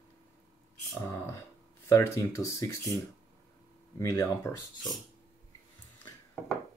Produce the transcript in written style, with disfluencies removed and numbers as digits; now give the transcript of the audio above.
13 to 16 milliamperes. So.